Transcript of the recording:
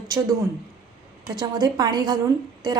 स्वच्छ धुवून त्याच्यामध्ये पाणी घालून ते.